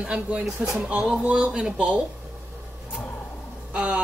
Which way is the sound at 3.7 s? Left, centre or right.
Centre.